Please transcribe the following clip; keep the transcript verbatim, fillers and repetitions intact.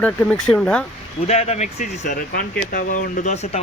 Mixie ಉಂಡಾ? ಉದಯದ ಮಿಕ್ಸಿಜಿ sir, ಕಾನ್ಕೆ ತವ ಉಂಡು, ದೋಸೆ ತವ.